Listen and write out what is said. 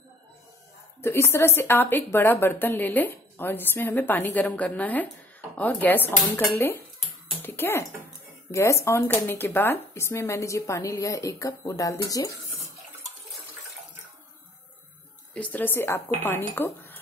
तो इस तरह से आप एक बड़ा बर्तन ले लें और जिसमें हमें पानी गर्म करना है और गैस ऑन कर लें। ठीक है, गैस ऑन करने के बाद इसमें मैंने ये पानी लिया है 1 कप, वो डाल दीजिए। इस तरह से आपको पानी को